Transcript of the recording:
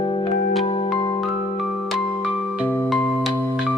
(no speech)